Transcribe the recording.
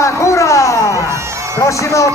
Góra! Prosimy o